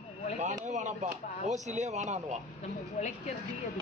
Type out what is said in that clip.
வானே வானாப்பா, ஓசிலே வானான்னுவான். நம்ம உழைக்கிறது.